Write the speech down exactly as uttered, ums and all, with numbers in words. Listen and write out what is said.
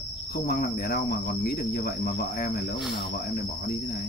Không mang nặng đẻ đau mà còn nghĩ được như vậy, mà vợ em này lỡ hôm nào vợ em này bỏ đi thế này.